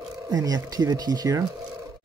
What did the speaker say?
any activity here.